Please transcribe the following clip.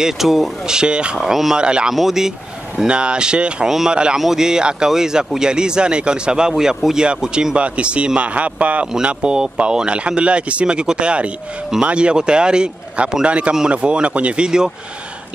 Yetu Sheikh Umar Al-Amudi, na Sheikh Umar Al-Amudi yeye akaweza kujaliza na ikawa ni sababu ya kuja kuchimba kisima hapa mnapopaona. Alhamdulillah, kisima kiko tayari, maji yako tayari hapo ndani kama mnavyoona kwenye video.